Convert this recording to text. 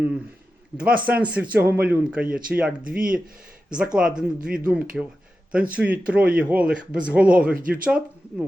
Два сенси в цього малюнка є, чи як, дві закладено дві думки. Танцюють троє голих безголових дівчат. Ну,